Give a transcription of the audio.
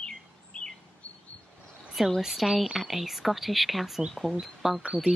So we're staying at a Scottish castle called Barcaldine.